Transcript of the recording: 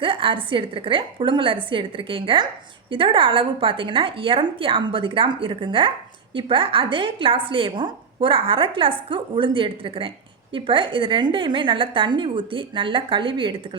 அரிசி எடுத்துருக்கிறேன். புழுங்கல் அரிசி எடுத்திருக்கேங்க. இதோட அளவு பார்த்தீங்கன்னா 250 கிராம் இருக்குங்க. இப்போ அதே கிளாஸ்லேயும் ஒரு அரை கிளாஸ்க்கு உளுந்து எடுத்துருக்கிறேன். இப்போ இது ரெண்டையுமே நல்லா தண்ணி ஊற்றி நல்லா கழுவி எடுத்துக்கலாம்.